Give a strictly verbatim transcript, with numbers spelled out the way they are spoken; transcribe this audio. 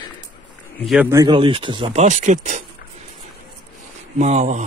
Jedno igralište za basket, mala.